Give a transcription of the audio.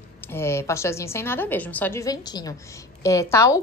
É, pastelzinho sem nada mesmo, só de ventinho. É, tal.